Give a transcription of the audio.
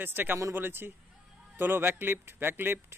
ফেসটা কেমন বলেছি? তোলো, ব্যাকলিফট, ব্যাকলিফট।